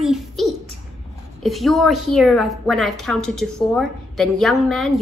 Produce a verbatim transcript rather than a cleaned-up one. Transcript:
Feet. If you're here when I've counted to four, then young man,